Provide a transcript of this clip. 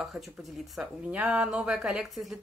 Хочу поделиться. У меня новая коллекция из